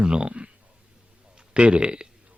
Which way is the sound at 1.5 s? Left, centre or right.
Centre.